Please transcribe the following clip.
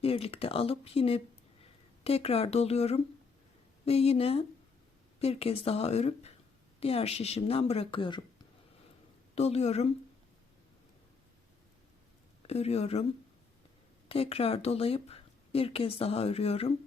Birlikte alıp yine tekrar doluyorum ve yine bir kez daha örüp diğer şişimden bırakıyorum. Doluyorum, örüyorum. Tekrar dolayıp bir kez daha örüyorum.